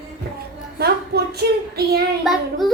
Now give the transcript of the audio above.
Ben Pochinki'ye iniyorum. Bak.